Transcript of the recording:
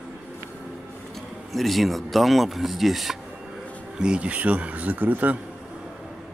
Резина Dunlop здесь, видите, все закрыто.